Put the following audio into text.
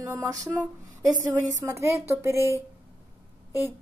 Машину. Если вы не смотрели, то